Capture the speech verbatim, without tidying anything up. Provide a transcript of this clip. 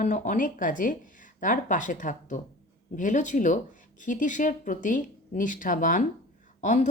অনেক কাজে তার পাশে থাকত। ভেলো ছিল ক্ষিতীশের প্রতি নিষ্ঠাবান। অন্ধ।